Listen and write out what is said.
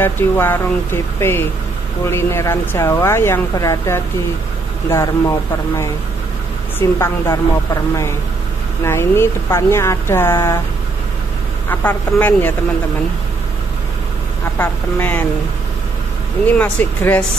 Di warung DP kulineran Jawa yang berada di Darmo Permai, Simpang Darmo Permai. Nah, ini depannya ada apartemen ya teman-teman. Apartemen. Ini masih grass.